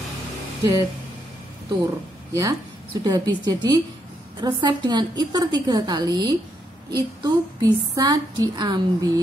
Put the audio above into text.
Detur ya, sudah habis. Jadi resep dengan iter 3 kali itu bisa diambil.